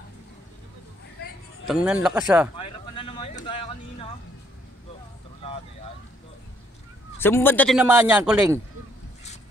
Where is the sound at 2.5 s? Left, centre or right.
Centre.